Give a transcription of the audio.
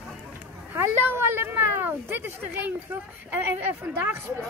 Hallo allemaal, dit is de Remy Vlog en vandaag